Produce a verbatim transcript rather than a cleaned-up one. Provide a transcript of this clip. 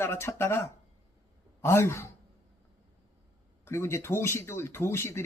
나라 찾다가 아유, 그리고 이제 도시들 도시들의.